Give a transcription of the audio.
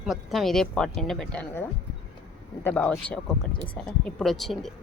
మొత్తం ఇదే పాట్ నిండా పెట్టాను కదా, ఎంత బాగా వచ్చాయి ఒక్కొక్కటి చూసారా. ఇప్పుడు వచ్చింది.